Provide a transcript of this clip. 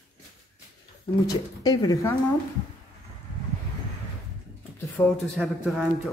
Dan moet je even de gang op. Op de foto's heb ik de ruimte.